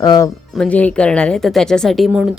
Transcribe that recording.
म्हणजे हे करणार आहे, तर त्याच्यासाठी म्हणून.